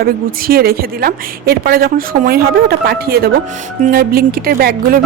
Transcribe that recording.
গুছিয়ে রেখে দিলাম। এরপরে যখন সময় হবে ওটা পাঠিয়ে দেবো। ব্লিঙ্কিটের ব্যাগগুলো।